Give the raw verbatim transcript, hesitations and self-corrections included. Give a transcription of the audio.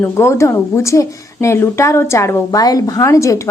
ગોધણ ઊભું છે ને લૂંટારો ચાળવો બાયલ ભાણ જેઠવા.